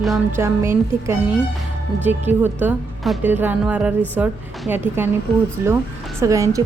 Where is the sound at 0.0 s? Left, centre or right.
Centre.